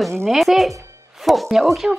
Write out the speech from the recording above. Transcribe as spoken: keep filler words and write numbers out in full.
Dîner. C'est faux. Il n'y a aucun